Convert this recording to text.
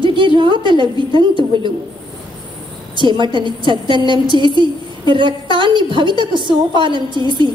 రాతల వితంతువులు. చెమటని చద్దన్నం చేసి, రక్తాన్ని భవితకు సోపానం చేసి.